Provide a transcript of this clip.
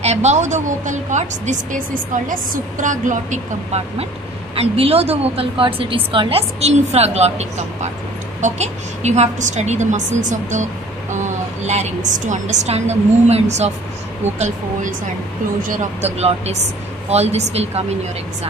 Above the vocal cords, this space is called as supraglottic compartment, and below the vocal cords it is called as infraglottic compartment. Okay, you have to study the muscles of the larynx to understand the movements of vocal folds and closure of the glottis. All this will come in your exam.